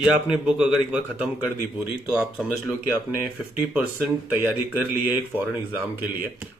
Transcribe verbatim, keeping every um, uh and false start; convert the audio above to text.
ये आपने बुक अगर एक बार ख़त्म कर दी पूरी तो आप समझ लो कि आपने फिफ्टी परसेंट तैयारी कर ली है एक फॉरेन एग्जाम के लिए।